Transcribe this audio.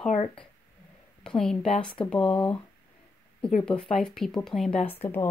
Park playing basketball, a group of 5 people playing basketball.